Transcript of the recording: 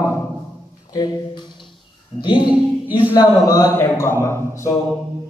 Okay, then Islamabad and comma. So.